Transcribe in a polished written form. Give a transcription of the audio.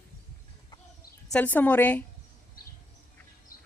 चल समोर ये.